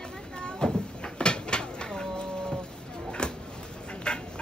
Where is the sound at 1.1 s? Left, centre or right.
Left.